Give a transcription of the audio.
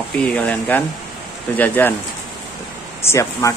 Ngopi kalian kan, itu jajan. Siap makan.